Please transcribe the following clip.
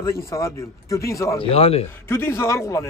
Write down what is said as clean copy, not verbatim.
İnsanlar diyorum. Kötü insanlar diyorum. Yani. Kötü insanlar kullanıyor.